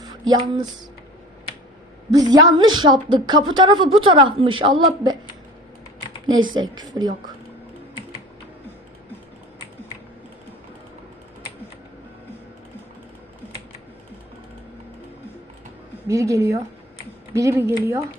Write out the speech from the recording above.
Yalnız. Biz yanlış yaptık. Kapı tarafı bu tarafmış. Allah be. Neyse, küfür yok. Biri geliyor. Biri mi geliyor?